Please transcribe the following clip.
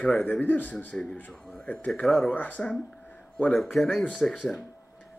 Tekrar edebilirsin sevgili çocuklar. Et-tekraru ahsen velev kâne 180.